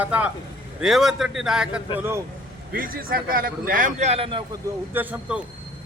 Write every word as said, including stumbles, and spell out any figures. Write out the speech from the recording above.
రేవంత్ రెడ్డి నాయకత్వంలో బీసీ సంఘాలకు న్యాయం చేయాలన్న ఒక ఉద్దేశంతో.